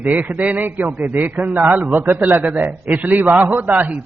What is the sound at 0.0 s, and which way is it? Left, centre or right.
Speech, right.